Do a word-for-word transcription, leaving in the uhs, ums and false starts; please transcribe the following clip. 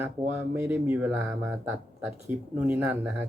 เพราะว่าไม่ได้มีเวลามาตัดตัดคลิปนู่นนี่นั่นนะฮะ